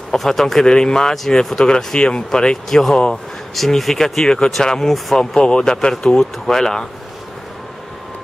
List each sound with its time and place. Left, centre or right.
0.1 s speech: centre
0.7 s speech: centre